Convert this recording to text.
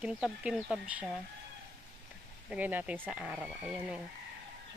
Kintab-kintab siya. Lagay natin sa araw. Ayan o.